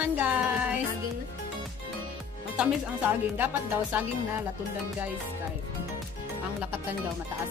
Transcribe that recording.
Guys. Saging na. Matamis ang saging. Dapat daw saging na latundan, guys. Kay ang lakatan daw mataas.